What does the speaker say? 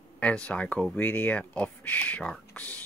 Encyclopedia of Sharks.